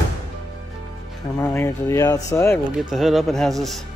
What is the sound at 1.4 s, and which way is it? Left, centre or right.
Speech, centre.